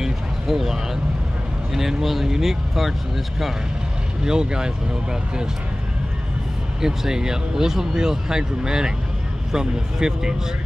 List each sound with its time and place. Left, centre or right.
0.0 s a sound: centre
1.7 s speech: centre
4.2 s speech: centre
6.8 s speech: centre